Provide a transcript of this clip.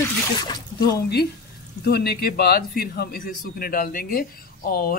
तरीके से धोऊंगी, धोने के बाद फिर हम इसे सूखने डाल देंगे। और।